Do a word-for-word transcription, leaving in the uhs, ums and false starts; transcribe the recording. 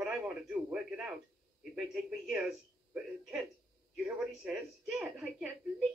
What I want to do, work it out. It may take me years. But, uh, Kent, do you hear what he says? Dead? I can't believe.